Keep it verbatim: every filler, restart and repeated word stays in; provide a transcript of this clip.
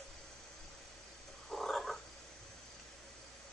Rubber.